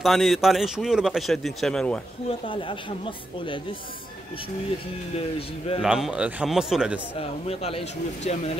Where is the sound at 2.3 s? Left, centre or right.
Left.